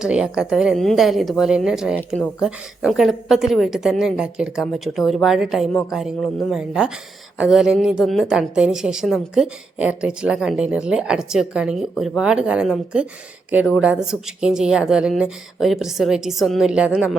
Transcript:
Try ആക്കാത്തവർ എന്തായാലും ഇതുപോലെ തന്നെ ട്രൈ ആക്കി നോക്കുക. നമുക്ക് എളുപ്പത്തിൽ വീട്ടിൽ തന്നെ ഉണ്ടാക്കിയെടുക്കാൻ പറ്റും കേട്ടോ. ഒരുപാട് ടൈമോ കാര്യങ്ങളൊന്നും വേണ്ട. അതുപോലെ തന്നെ ഇതൊന്ന് തണുത്തതിന് ശേഷം നമുക്ക് എയർ ടൈറ്റുള്ള കണ്ടെയ്നറിൽ അടച്ചു വെക്കുകയാണെങ്കിൽ ഒരുപാട് കാലം നമുക്ക് കേടുകൂടാതെ സൂക്ഷിക്കുകയും ചെയ്യാം. അതുപോലെ തന്നെ ഒരു പ്രിസർവേറ്റീവ്സ് ഒന്നും ഇല്ലാതെ നമ്മൾ.